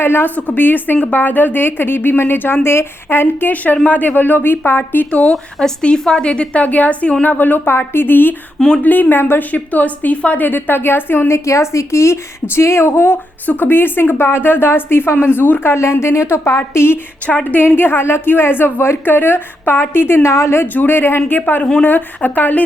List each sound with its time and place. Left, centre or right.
0.0 s a woman's voice: left
3.5 s a woman's voice: left
5.3 s a woman's voice: centre; by 8.4 s left
8.5 s speech: centre
8.8 s a woman's voice: left
11.4 s speech: left
13.4 s speech: left
15.7 s a woman's voice: left
16.6 s speech: left
20.2 s speech: left
20.7 s a woman's voice: left